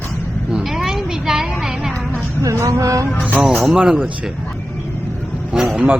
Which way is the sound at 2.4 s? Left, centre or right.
Right.